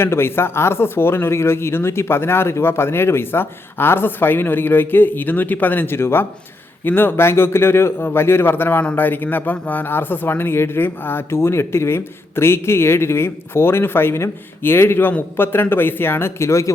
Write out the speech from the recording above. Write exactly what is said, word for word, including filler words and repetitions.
രണ്ട് പൈസ. R S S ഫോറിന് ഒരു കിലോയ്ക്ക് ഇരുന്നൂറ്റി പതിനാറ് രൂപ പതിനേഴ് പൈസ. R S S ഫൈവിന് ഒരു കിലോയ്ക്ക് ഇരുന്നൂറ്റി പതിനഞ്ച് രൂപ. ഇന്ന് ബാങ്കോക്കിലൊരു വലിയൊരു വർധനവാണ് ഉണ്ടായിരിക്കുന്നത്. അപ്പം R S S വണ്ണിന് ഏഴ് രൂപയും ടൂവിന് എട്ട് രൂപയും ത്രീക്ക് ഏഴ് രൂപയും ഫോറിന് ഫൈവിനും ഏഴ് രൂപ മുപ്പത്തിരണ്ട് പൈസയാണ് കിലോയ്ക്ക്.